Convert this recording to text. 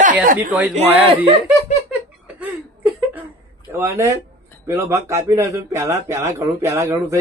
SD toys માં આયા છીએ. અને પેલો ભાગ કાપી નાખ્યો. પેલા પેલા ઘણું, પેલા ઘણું થઈ.